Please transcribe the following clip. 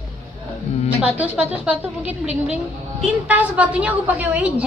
Sepatu, sepatu, sepatu mungkin bling-bling. Tinta sepatunya aku pakai WJ.